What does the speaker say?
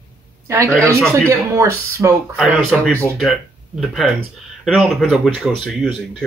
I usually get more smoke. I know some people get, depends. It all depends on which ghost they're using, too.